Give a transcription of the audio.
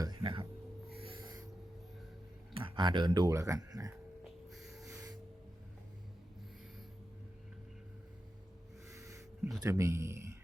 นะครับ พาเดินดูแล้วกันนะ ก็จะมี